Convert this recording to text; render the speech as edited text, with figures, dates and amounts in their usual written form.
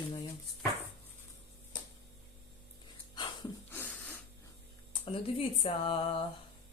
Ну, дивіться.